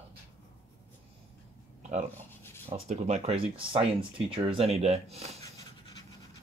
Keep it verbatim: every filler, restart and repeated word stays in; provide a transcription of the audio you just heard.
I don't know. I'll stick with my crazy science teachers any day.